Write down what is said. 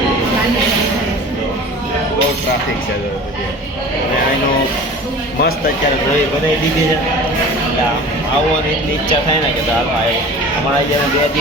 જો, બહુ ટ્રાફિક છે જો બધી. અને એનું મસ્ત અત્યારે નવી બનાવી દીધી છે, એટલે આમ આવવાની એટલી ઈચ્છા થાય ને કે હાલો આવ્યો. હમણાં અહીંયા 2.